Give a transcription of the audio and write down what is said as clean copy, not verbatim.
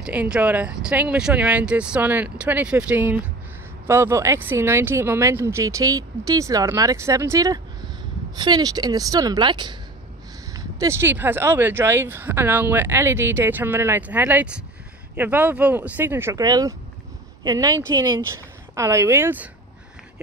In Drogheda. Today I'm going to be showing you around this stunning 2015 Volvo XC90 Momentum GT diesel automatic 7-seater, finished in the stunning black. This Jeep has all-wheel drive along with LED daytime running lights and headlights, your Volvo signature grille, your 19-inch alloy wheels,